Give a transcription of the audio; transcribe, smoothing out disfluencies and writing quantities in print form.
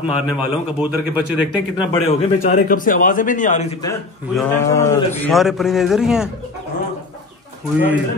मारने वाला हूँ। कबूतर के बच्चे देखते हैं कितना बड़े हो गए बेचारे, कब से आवाजें भी नहीं आ रही थी। यार, सारे परिंदे इधर ही हैं। हाँ।